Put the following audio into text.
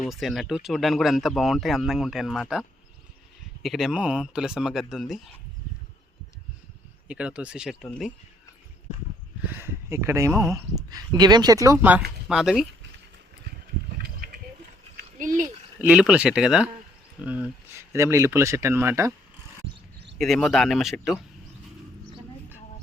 పూస్తాయి అన్నట్టు. చూడడానికి కూడా ఎంత బాగుంటాయి, అందంగా ఉంటాయి అన్నమాట. ఇక్కడేమో తులసమ్మ గద్ది ఉంది. ఇక్కడ తులసి చెట్టు ఉంది. ఇక్కడేమో గివేం చెట్లు మాధవి? లిల్లిపూల చెట్టు కదా. ఇదేమో లిల్లిపూల చెట్టు అనమాట. ఇదేమో దానిమ్మ చెట్టు.